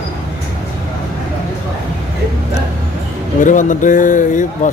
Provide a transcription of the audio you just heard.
ഇവർ വന്നിട്ട് ഈ